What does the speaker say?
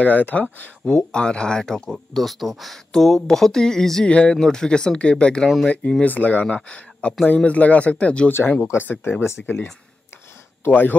लगाया था वो आ रहा है टोको दोस्तों। तो बहुत ही इजी है नोटिफिकेशन के बैकग्राउंड में इमेज लगाना, अपना इमेज लगा सकते हैं, जो चाहें वो कर सकते हैं बेसिकली। तो I hope.